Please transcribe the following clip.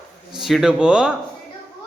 ಸಿಡುಬು. ಸಿಡುಬು.